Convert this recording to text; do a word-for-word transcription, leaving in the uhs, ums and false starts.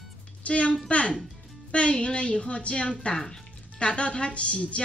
这样拌，拌匀了以后，这样打，打到它起浆。